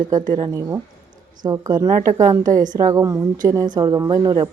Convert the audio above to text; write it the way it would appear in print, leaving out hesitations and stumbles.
ತಿಳ್ಕೊತೀರ ನೀವು. ಸೊ ಕರ್ನಾಟಕ ಅಂತ ಹೆಸರಾಗೋ ಮುಂಚೆನೇ 1970.